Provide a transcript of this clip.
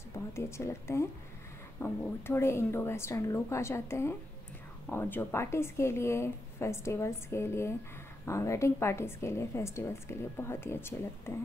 बहुत ही अच्छे लगते हैं। वो थोड़े Indo western look आ जाते हैं और जो पार्टीज़ के लिए, फेस्टिवल्स के लिए, वेडिंग पार्टीज़ के लिए, फेस्टिवल्स के लिए बहुत ही अच्छे लगते हैं।